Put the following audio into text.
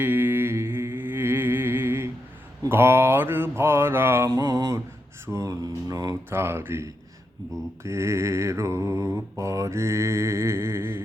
ঘর ভরা মোর শূন্যতারি বুকের পরে।